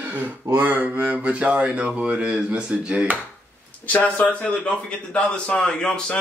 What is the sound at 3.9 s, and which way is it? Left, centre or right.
Speech, left.